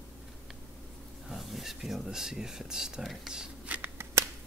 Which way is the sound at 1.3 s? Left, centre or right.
Centre.